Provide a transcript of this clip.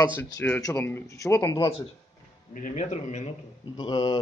Что там, чего там 20? Миллиметров в минуту.